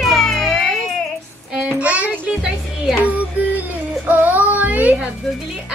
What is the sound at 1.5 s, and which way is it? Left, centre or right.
Child singing, right.